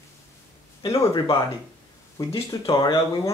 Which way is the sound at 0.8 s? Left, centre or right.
Centre.